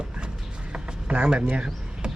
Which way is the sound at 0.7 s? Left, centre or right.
Right.